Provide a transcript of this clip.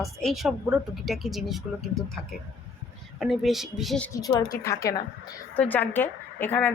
এই সবগুলো টুকিটাকি জিনিসগুলো কিন্তু থাকে, মানে বেশ বিশেষ কিছু আর কি থাকে না। তো যাকগে এখানে।